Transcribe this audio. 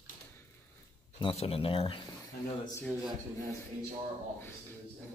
Nothing in there. I know that Sears actually has HR offices.